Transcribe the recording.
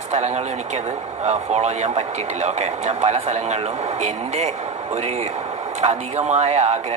സ്ഥലങ്ങളിലും എനിക്കത് ഫോളോ ചെയ്യാൻ പറ്റിയിട്ടില്ല. ഓക്കെ, ഞാൻ പല സ്ഥലങ്ങളിലും എന്റെ ഒരു അധികമായ ആഗ്രഹം.